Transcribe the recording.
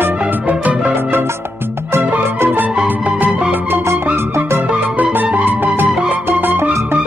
(no speech)